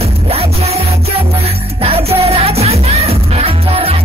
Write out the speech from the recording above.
Raja Rajanna, Raja Rajanna, Raja.